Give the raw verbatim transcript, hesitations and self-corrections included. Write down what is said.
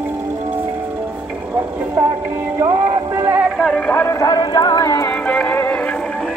स्वच्छता की ज्योत लेकर घर घर जाएंगे।